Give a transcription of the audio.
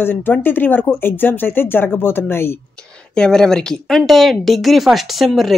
2023 వరకు ఎగ్జామ్స్ అయితే జరగబోతున్నాయి. ఎవరెవరికి అంటే degree first sem.